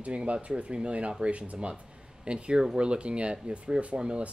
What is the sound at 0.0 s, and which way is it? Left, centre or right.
Speech, right.